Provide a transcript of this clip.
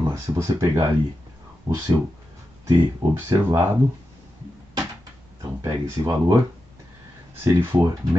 Se você pegar ali o seu T observado, então pega esse valor, se ele for